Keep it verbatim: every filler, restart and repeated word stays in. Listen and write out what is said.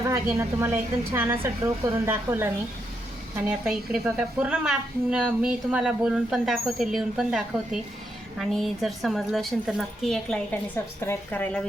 भाग आहे ना, तुम्हाला एकदम छान असा ड्रॉ करून दाखवला मी. आणि आता इकडे बघा, पूर्ण माप न- मी तुम्हाला बोलून पण दाखवते, लिहून पण दाखवते. आणि जर समजलं असेल तर नक्की एक लाईक आणि सबस्क्राईब करायला.